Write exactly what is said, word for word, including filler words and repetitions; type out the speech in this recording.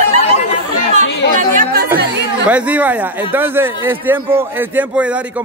Pues sí, vaya. Entonces es tiempo, es tiempo de dar y compartir.